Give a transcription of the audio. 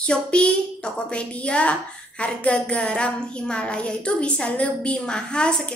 Shopee, Tokopedia, harga garam Himalaya itu bisa lebih mahal.